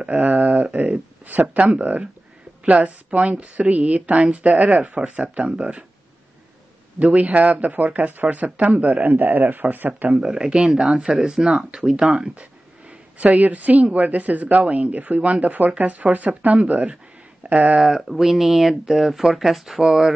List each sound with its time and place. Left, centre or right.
0.1 s speech: right
7.0 s speech: right
10.2 s speech: centre
12.4 s a sound: right
13.9 s speech: right
17.7 s speech: centre